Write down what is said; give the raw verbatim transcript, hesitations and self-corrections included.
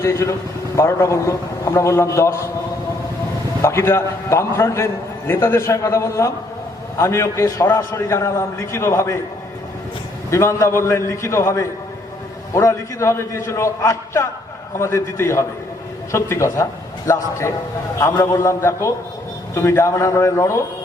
চেয়েছিল বারোটা বললো, আমরা বললাম দশ। বাকিটা বামফ্রন্টের নেতাদের সঙ্গে কথা বললাম, আমি ওকে সরাসরি জানালাম লিখিতভাবে, বিমানদা বললেন লিখিতভাবে, ওরা লিখিতভাবে দিয়েছিল আটটা, আমাদের দিতেই হবে। সত্যি কথা, লাস্টে আমরা বললাম দেখো তুমি ডায়মন্ড হারবারে লড়ো।